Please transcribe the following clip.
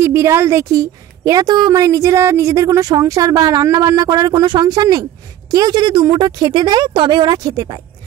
বিড়াল দেখি, এরা তো মানে নিজেরা নিজেদের কোনো সংসার বা রান্না বান্না করার কোনো সংসার নেই। কেউ যদি দুমুঠো খেতে দেয় তবে ওরা খেতে পায়।